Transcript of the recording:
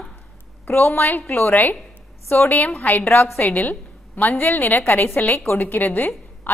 Chromyl chloride sodium ஹைட்ராக்சைடில் மஞ்சள் நிற கரைசலை கொடுக்கிறது.